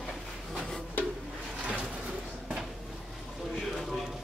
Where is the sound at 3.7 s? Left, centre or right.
Centre.